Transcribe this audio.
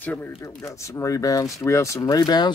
Tell me we got some Ray-Bans. Do we have some Ray-Bans?